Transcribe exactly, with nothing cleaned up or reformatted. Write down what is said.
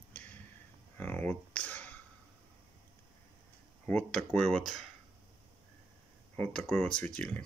Вот, вот такой вот, вот такой вот светильник.